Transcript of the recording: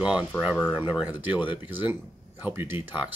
Gone forever. I'm never gonna have to deal with it because it didn't help you detox.